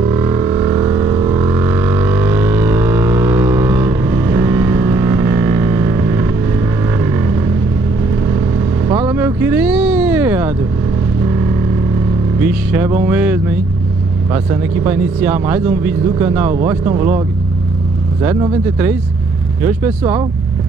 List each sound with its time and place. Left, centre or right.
0.0 s vehicle: centre
8.8 s vehicle: centre
12.4 s music: centre
14.3 s speech: centre
18.2 s speech: centre